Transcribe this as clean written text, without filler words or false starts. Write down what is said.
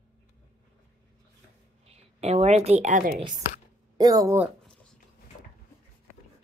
And where are the others? Ew.